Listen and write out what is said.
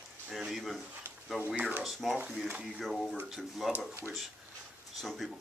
And even though we are a small community, you go over to Lubbock, which some people